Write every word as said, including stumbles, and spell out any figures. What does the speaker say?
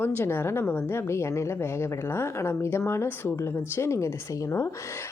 கொஞ்ச நேரம் நம்ம வந்து அப்படியே எண்ணெயில் வேக விடலாம். ஆனால் மிதமான சூடில் வச்சு நீங்கள் இதை செய்யணும்.